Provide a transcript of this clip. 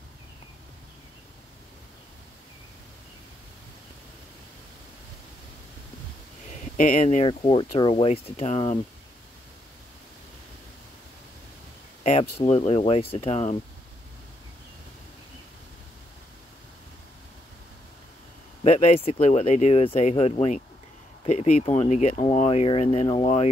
And their courts are a waste of time. Absolutely a waste of time. But basically what they do is they hoodwink people into getting a lawyer, and then a lawyer